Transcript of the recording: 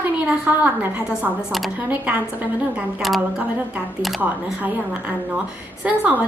ทีนี้นะคะหลักเนี่ยแพรจะสอนเป็น2 pattern ด้วยกันจะเป็น pattern การเกาแล้วก็ pattern การตีคอร์ดนะคะ อย่างละอันเนาะซึ่ง2